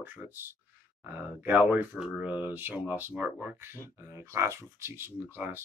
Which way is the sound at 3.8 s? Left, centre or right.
Right.